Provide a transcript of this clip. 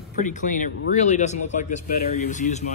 Pretty clean. It really doesn't look like this bed area was used much.